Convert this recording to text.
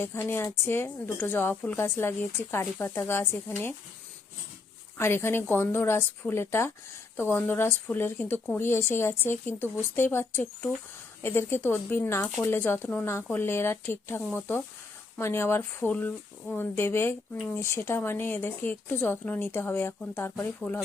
এখানে আছে দুটো জবা ফুল গাছ লাগিয়েছি, কারি পাতা গাছ এখানে। আর এখানে গন্ধরাজ ফুল, এটা তো গন্ধরাজ ফুলের কিন্তু কুঁড়ি এসে গেছে, কিন্তু বুঝতেই পারছো একটু এদেরকে তদবির না করলে, যত্ন না করলে এরা ঠিকঠাক মতো মানে আবার ফুল দেবে সেটা মানে এদেরকে একটু যত্ন নিতে হবে এখন, তারপরে ফুল হবে।